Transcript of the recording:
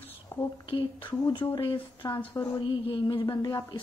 Scope के through जो raise transfer हो रही है ये इमेज बन रही है। आप।